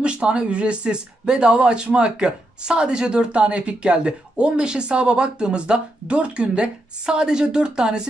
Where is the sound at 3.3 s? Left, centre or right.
Right.